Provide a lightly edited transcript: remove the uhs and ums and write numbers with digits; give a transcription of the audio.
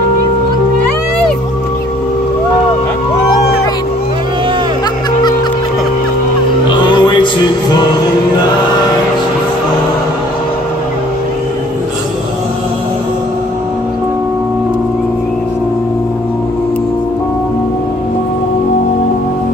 I'm waiting for the night to fall.